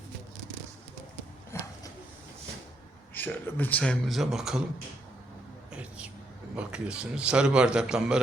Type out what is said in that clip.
Şöyle bir çayımıza bakalım. Evet, bakıyorsunuz. Sarı bardakla.